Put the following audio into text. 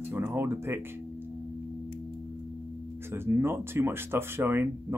You want to hold the pick so there's not too much stuff showing,